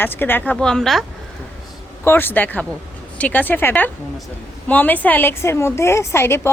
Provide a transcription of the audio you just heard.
আজকে দেখাবো আমরা কোর্স দেখাবো, ঠিক আছে? ফ্যাটার মমেসা অ্যালেক্সের মধ্যে সাইডে।